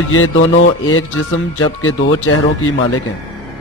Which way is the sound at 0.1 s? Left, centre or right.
Left.